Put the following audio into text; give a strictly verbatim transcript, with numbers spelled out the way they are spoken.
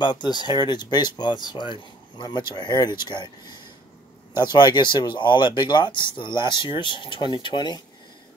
About this Heritage baseball. That's why I'm not much of a Heritage guy. That's why I guess it was all at Big Lots, the last year's, twenty twenty.